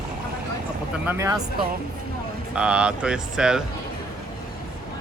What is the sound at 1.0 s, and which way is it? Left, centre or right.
Speech, centre.